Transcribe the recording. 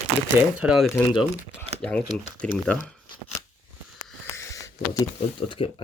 이렇게 촬영하게 되는 점 양해 좀 부탁드립니다. 어떻게.